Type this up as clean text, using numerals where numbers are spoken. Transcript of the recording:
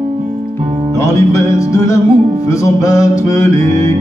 Dans l'ivresse de l'amour faisant battre les